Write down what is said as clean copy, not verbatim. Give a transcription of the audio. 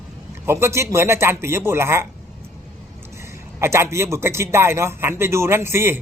ผมก็คิดเหมือนอาจารย์ปิยบุตรละฮะ อาจารย์ปิยบุตรก็คิดได้เนาะหันไปดูนั่นสิ